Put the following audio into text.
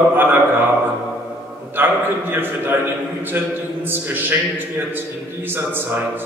Aller Gaben und danken dir für deine Güte, die uns geschenkt wird in dieser Zeit.